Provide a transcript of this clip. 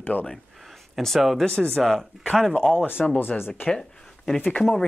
Building. And so this is kind of all assembles as a kit. And if you come over